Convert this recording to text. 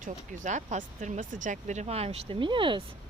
Çok güzel pastırma sıcakları varmış, değil mi Yağız?